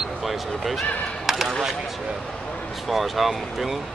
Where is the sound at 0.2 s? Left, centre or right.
Centre.